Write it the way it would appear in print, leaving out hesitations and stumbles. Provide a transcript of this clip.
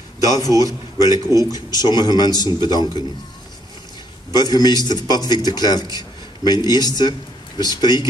Daarvoor wil ik ook sommige mensen bedanken. Burgemeester Patrick de Klerk, mijn eerste bespreking.